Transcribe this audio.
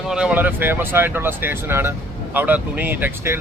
എന്ന് പറഞ്ഞാൽ വളരെ ഫേമസ് ആയിട്ടുള്ള സ്റ്റേഷനാണ്. അവിടെ തുണി, ടെക്സ്റ്റൈൽ.